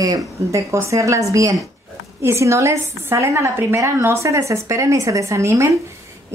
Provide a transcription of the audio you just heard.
De coserlas bien. Y si no les salen a la primera, no se desesperen ni se desanimen.